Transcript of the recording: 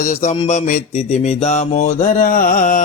స్తంభమెత్తితిమి దామోదరా.